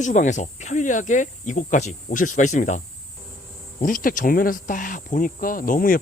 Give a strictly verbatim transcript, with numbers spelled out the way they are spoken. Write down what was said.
주방에서 편리하게 이곳까지 오실 수가 있습니다. 우리 주택 정면에서 딱 보니까 너무 예뻐.